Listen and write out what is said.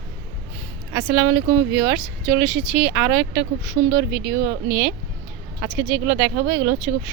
আসসালামু আলাইকুম ভিউয়ার্স, চলে এসেছি আরও একটা খুব সুন্দর ভিডিও নিয়ে। আজকে যেগুলো দেখাবো এগুলো হচ্ছে খুব